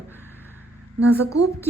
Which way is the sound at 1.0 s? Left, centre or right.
Centre.